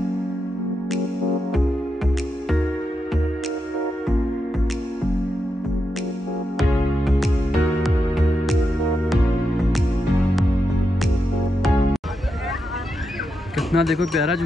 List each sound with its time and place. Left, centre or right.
7.8 s music: centre
13.6 s speech: centre